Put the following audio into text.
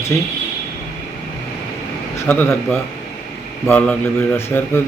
সাথে থাকবা, ভালো লাগলে ভিডিওটা শেয়ার করে।